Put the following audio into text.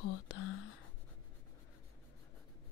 Kota.